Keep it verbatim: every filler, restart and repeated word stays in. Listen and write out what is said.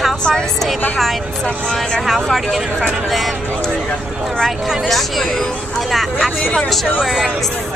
How far to stay behind someone or how far to get in front of them, the right kind of shoe, and that acupuncture works.